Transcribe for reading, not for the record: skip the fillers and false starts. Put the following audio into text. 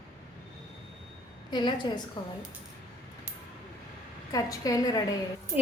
ఇలా చేసుకోవాలి. కజ్జికాయలు రెడీ అయ్యాయి.